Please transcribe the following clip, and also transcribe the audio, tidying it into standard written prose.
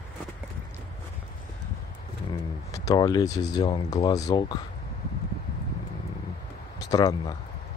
В туалете сделан глазок. Странно.